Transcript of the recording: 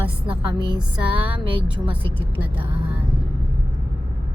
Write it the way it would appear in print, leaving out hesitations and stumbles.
Na kami sa medyo masikip na daan.